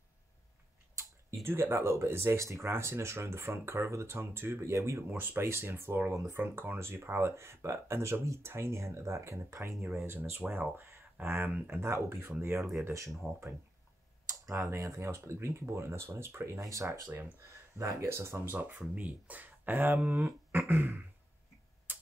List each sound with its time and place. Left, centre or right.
1.4 s speech: right
5.1 s speech: right
10.0 s speech: right
14.4 s speech: right
18.5 s speech: right
20.5 s a sound: right